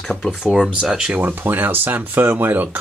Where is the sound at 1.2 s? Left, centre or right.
Right.